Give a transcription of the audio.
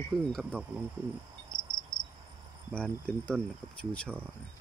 ผึ้งครับดอกรวงผึ้ง บานเต็มต้นนะครับชูช่อ